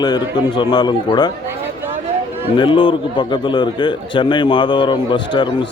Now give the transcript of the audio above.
இருக்குன்னு சொன்னாலும் கூட நெல்லூருக்கு பக்கத்தில் இருக்குது. சென்னை மாதவரம் பஸ்.